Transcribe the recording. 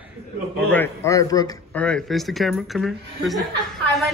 All right, Brooke. All right, face the camera. Come here. Face the Hi, my